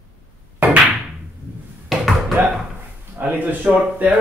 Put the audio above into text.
Yeah, a little short there.